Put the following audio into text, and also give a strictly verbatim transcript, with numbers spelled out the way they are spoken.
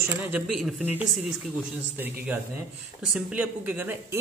है। जब भी इन्फिनिटी सीरीज के क्वेश्चन इस तरीके के आते हैं तो सिंपली आपको क्या करना है।